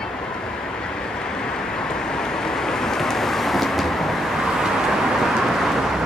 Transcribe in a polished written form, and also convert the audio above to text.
(no speech)